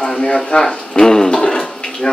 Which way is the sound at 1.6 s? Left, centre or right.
Centre.